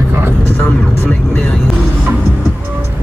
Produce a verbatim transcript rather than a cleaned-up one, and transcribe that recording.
Some make millions.